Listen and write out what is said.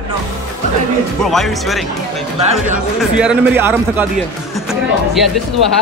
Bro, why are you sweating? Like, Sierra ने मेरी arm थका दी है। Yeah, this is what happened.